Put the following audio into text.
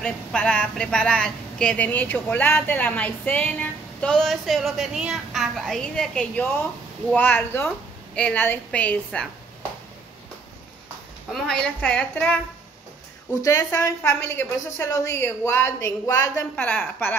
para preparar, que tenía el chocolate, la maicena, todo eso yo lo tenía a raíz de que yo guardo en la despensa. Vamos a ir hasta allá atrás. Ustedes saben, family, que por eso se los digo, guarden, guarden para